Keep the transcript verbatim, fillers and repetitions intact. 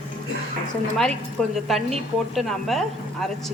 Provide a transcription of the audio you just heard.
So இந்த மாதிரி கொஞ்சம் தண்ணி போட்டு நம்ம அரைச்சி.